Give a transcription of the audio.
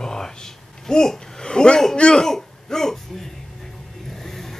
Gosh. Oh! Oh! No! No!